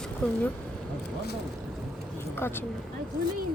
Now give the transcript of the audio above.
거든요. 까치는. 아니, 돌멩이.